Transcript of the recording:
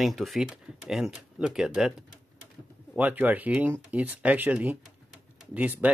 To fit, and look at that. What you are hearing is actually this back.